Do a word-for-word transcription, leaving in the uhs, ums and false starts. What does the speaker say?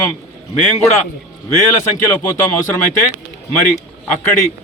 మేము కూడా వేల సంఖ్యలో పోతాం అవసరమైతే. మరి అక్కడి.